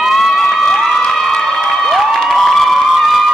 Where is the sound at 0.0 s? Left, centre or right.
Centre.